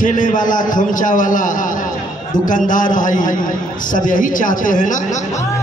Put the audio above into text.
ठेले वाला, खोमचा वाला, दुकानदार भाई सब यही चाहते हैं ना।